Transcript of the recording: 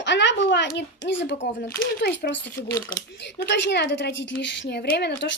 Она была не запакована, ну, то есть просто фигурка. Ну, то есть не надо тратить лишнее время на то,